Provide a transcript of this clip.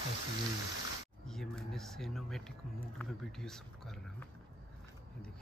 बस यही है। ये मैंने सिनेमैटिक मोड में वीडियो शूट कर रहा हूँ। ये देखिए।